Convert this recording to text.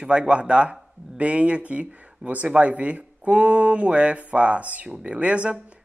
Vai guardar bem aqui, você vai ver como é fácil, beleza?